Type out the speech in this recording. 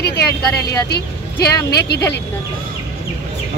રીતે એડ કરેલી હતી જે મેં કીધેલી જ નથી.